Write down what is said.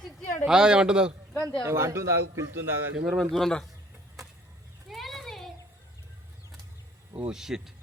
ఏమంటుందా? ఏమంటుంది? ఆగు, పిలుస్తుంది, ఆగాలి. కెమెరామెన్ దూరం రా. Oh shit.